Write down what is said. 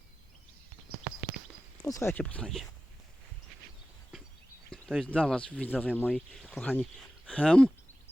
Posłuchajcie, posłuchajcie. To jest dla was, widzowie moi kochani. Hełm.